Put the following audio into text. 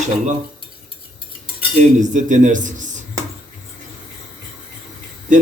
İnşallah evinizde denersiniz.